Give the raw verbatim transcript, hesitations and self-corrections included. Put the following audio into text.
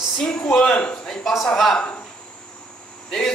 Cinco anos, né? E passa rápido. Desde